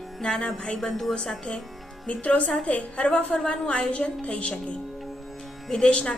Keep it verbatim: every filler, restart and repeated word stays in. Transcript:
નાના ભાઈબંધુઓ સાથે, મિત્રો સાથે હરવા ફરવાનું આયોજન થઈ શકે. વિદેશના.